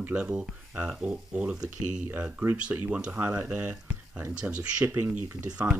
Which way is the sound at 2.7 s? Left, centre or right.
Centre.